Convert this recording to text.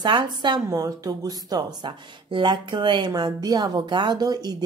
Salsa molto gustosa, la crema di avocado.